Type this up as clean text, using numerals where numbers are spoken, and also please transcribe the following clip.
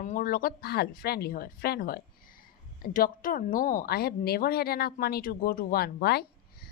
মোৰ লগত ভাল, ফ্ৰেণ্ডলি হয়, ফ্ৰেণ্ড হয়। Doctor: No, I have never had enough money to go to one. Why?